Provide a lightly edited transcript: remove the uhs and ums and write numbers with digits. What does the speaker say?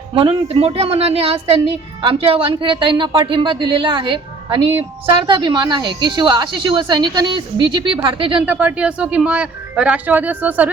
म्हणून मोठ्या मनाने आज त्यांनी आमच्या वानखेडे ताईंना पाठिंबा दिलेला आहे आणि सार्थ अभिमान आहे की असे शिवसैनिकांनी BJP, Bharatiya Janata party असो किंवा राष्ट्रवादी असो, सर्व.